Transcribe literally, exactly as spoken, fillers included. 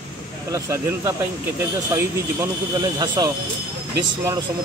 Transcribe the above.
କହିଲା, ସ୍ୱାଧୀନତା ପାଇଁ କେତେ ଯେ ଶହୀଦ ଜୀବନକୁ ଦେଲେ ଝାସ, ବିସ୍ମରଣ।